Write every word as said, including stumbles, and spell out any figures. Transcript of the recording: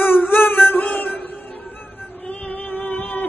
أنزله.